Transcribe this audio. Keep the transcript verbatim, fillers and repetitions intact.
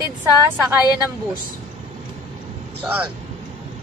Sa sakayan ng bus. Saan?